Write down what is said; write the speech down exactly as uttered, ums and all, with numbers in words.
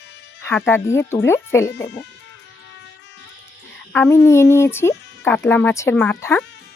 হাতা দিয়ে তুলে ফেলে দেব। আমি নিয়ে নিয়েছি কাতলা মাছের মাথা।